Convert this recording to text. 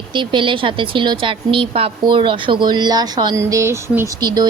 দেখতেই পেলে সাথে ছিল চাটনি, পাঁপড়, রসগোল্লা, সন্দেশ, মিষ্টি দই।